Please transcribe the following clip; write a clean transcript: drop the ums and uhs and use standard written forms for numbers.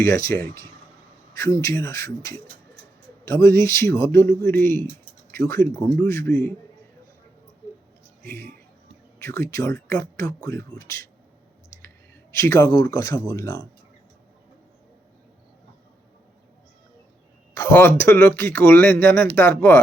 গেছে আর কি। শুনছেন আর শুনছেন। তবে দেখছি ভদ্রলোকের এই চোখের গন্ডুস বেয়ে এই চোখের জল টপ টপ করে পড়ছে। শিকাগোর কথা বললাম। ভদ্রলোক কি করলেন জানেন তারপর?